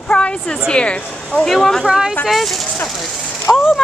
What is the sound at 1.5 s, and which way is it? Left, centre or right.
Speech, centre.